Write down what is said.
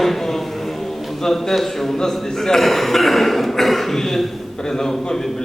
На те, що у нас десятки років працює при науковій.